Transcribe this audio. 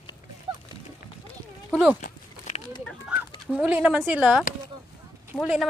Hulo. Muli naman sila. Muli naman.